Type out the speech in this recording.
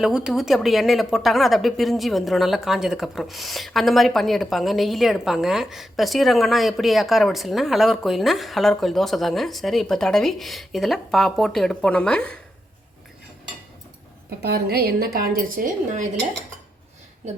ஊற்றி ஊற்றி அப்படி எண்ணெயில் போட்டாங்கன்னா அது அப்படியே பிரிஞ்சு வந்துடும் நல்லா காஞ்சதுக்கப்புறம். அந்த மாதிரி பண்ணி எடுப்பாங்க, நெய்யிலே எடுப்பாங்க. இப்போ ஸ்ரீரங்கம்னா எப்படி அக்கார வடிசல்னா, அழகர் கோயில்னா அழகர் கோயில் தோசை தாங்க. சரி, இப்போ தடவி இதில் போட்டு எடுப்போம் நம்ம. இப்போ பாருங்கள், எண்ணெய் காஞ்சிருச்சு. நான் இதில் இந்த